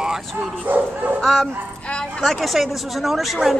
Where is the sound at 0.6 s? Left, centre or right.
Right.